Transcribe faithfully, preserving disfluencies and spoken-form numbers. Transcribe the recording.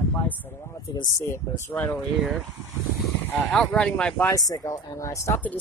Bicycle. I don't know if you can see it, but it's right over here. Uh, out riding my bicycle, and I stopped at this